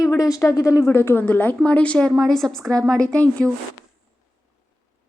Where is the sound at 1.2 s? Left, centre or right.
Left.